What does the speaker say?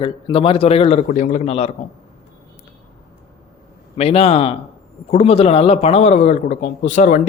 இந்த மாதிரி துறைகளில் இருக்கக்கூடியவங்களுக்கு நல்லாயிருக்கும். மெயினாக குடும்பத்தில் நல்ல பணவரவுகள் கொடுக்கும். புதுசாக வண்டி.